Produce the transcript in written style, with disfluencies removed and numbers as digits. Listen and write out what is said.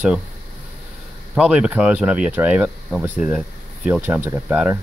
So probably because whenever you drive it, obviously the fuel temps will get better.